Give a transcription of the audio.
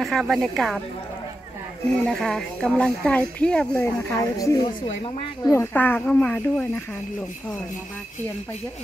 นะคะบรรยากาศ นี่นะคะกำลังใจเพียบเลยนะคะ FC สวยมากๆเลย หลวงตาก็มาด้วยนะคะ หลวงพ่อ มากเปลี่ยนไปเยอะ